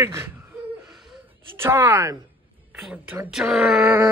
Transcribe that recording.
It's time. Dun, dun, dun.